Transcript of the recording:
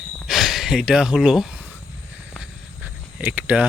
এটা হলো একটা।